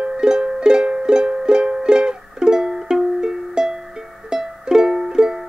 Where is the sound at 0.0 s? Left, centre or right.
Centre.